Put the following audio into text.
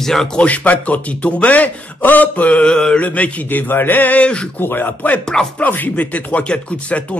Faisait un croche-patte quand il tombait, hop, le mec il dévalait, je courais après, plaf, plaf, j'y mettais 3-4 coups de saton.